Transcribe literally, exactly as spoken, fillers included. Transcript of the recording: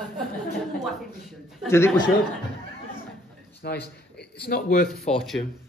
Oh, I think we should. Do you think we should? It's nice. It's not worth a fortune.